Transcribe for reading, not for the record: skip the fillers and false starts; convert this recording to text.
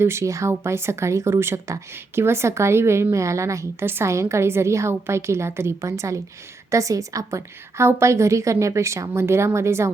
दिवशी हा उपाय सकाळी करू शकता किंवा सकाळी वेळ मिळाला नाही तर सायंकाळी जरी हा उपाय केला तरी पण चालेल. तसेच आपण हा उपाय घरी करण्यापेक्षा मंदिरामध्ये जाऊन.